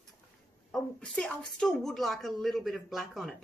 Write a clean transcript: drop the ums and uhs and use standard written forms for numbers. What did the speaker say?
Oh, see, I still would like a little bit of black on it.